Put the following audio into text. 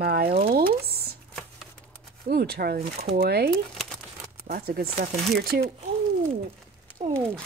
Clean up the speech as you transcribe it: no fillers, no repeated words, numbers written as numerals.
Miles. Ooh, Charlie McCoy. Lots of good stuff in here, too. Ooh, ooh.